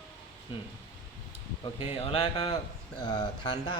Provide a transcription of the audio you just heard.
โอเคออร่าก็ ทานได้